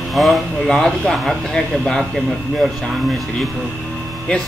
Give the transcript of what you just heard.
और औलाद का हक है कि बाप के मर्तबे और शान में शरीक हो। इस।